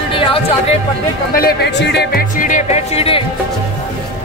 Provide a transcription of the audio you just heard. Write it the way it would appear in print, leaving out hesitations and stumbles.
آؤ، چادریں، پردے، کمبل ہے، بیڈ شیٹ ہے، بیڈ شیٹ ہے، بیڈ شیٹ ہے۔